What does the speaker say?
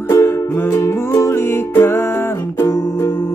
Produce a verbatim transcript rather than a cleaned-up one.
memulihkanku.